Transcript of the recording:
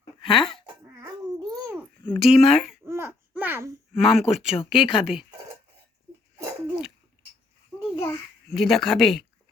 হ্যাঁ, ডিম আর মাম করছো। কে খাবে? দিদা খাবে।